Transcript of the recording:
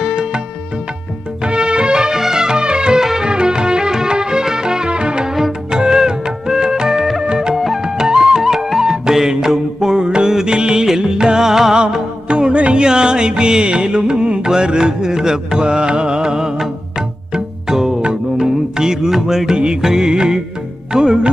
வேண்டும் பொழுதில் எல்லாம் துணையாய் வேலும் வருகுதப்பா. தோணும் திருவடிகள்.